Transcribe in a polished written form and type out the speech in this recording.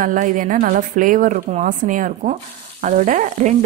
நல்லா இது என்ன நல்லா ஃப்ளேவர் இருக்கும், வாசனையாக இருக்கும். அதோட 2